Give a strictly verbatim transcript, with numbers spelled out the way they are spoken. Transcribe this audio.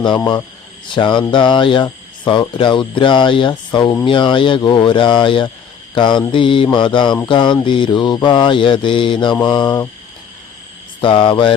നമ. ശാന്തായ സൗ രൗദ്രായ സൗമ്യായ ഘോരായ കാന്തിമതാം കാന്തിരൂപായ തേ നമ. സ്ഥാവര.